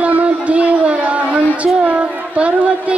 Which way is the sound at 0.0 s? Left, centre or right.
Right.